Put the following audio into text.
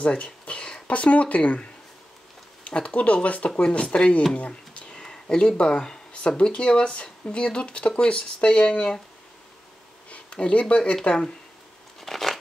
Посмотрим, откуда у вас такое настроение. Либо события вас введут в такое состояние, либо это